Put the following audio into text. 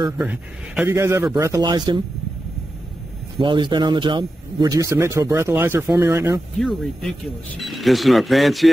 Have you guys ever breathalyzed him while he's been on the job? Would you submit to a breathalyzer for me right now? You're ridiculous. Pissing our pants yet?